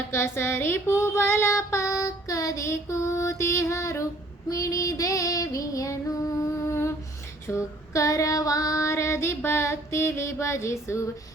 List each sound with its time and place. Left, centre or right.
0.1 s child singing: left
7.4 s female singing: left